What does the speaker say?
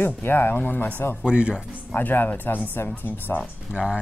Yeah, I own one myself. What do you drive? I drive a 2017 Passat.